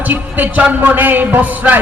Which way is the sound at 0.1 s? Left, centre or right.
Right.